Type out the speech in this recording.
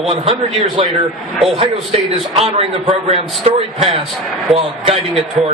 100 years later, Ohio State is honoring the program's storied past while guiding it toward